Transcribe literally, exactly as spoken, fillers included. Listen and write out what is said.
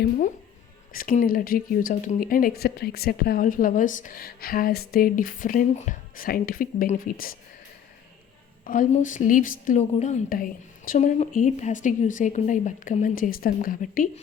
ఏమో skin ఎలర్జీకి use అవుతుంది and etcetera etcetera. All flowers has they different scientific benefits. Almost లీవ్స్లో కూడా ఉంటాయి. So మనం ఏ ప్లాస్టిక్ యూజ్ చేయకుండా ఈ బతుకమ్మని చేస్తాం కాబట్టి.